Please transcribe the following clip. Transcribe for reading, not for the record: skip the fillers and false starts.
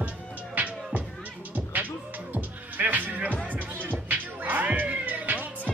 Merci, merci, merci.